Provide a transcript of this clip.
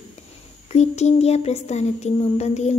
Quit India പ്രസ്ഥാനത്തിൽ മുൻപന്തിയിൽ.